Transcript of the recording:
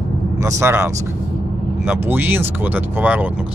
На Саранск. На Буинск, вот этот поворот. Ну,